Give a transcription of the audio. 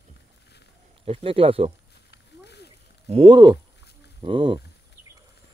ಎಷ್ಟನೇ ಕ್ಲಾಸು? 3. ಹ್ಞೂ.